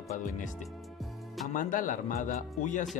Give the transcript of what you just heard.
En este. Amanda, alarmada, huye hacia